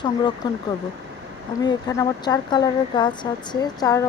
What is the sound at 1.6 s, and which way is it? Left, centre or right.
Speech, centre.